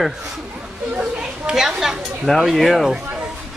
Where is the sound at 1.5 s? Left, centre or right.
Centre.